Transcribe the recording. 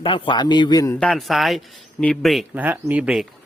ด้านขวามีวิน ด้านซ้ายมีเบรกนะฮะมีเบรก